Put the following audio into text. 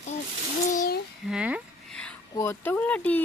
হ্যাঁ, কতগুলো ডিম।